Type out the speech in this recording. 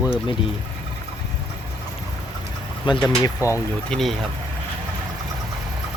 เวอร์ไม่ดี มันจะมีฟองอยู่ที่นี่ครับ